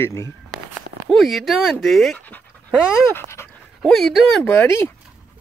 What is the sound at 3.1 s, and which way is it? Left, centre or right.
Speech, left.